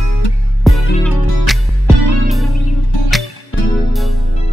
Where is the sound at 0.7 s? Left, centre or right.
Centre.